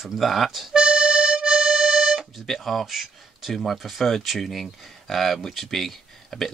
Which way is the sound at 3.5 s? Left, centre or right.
Centre.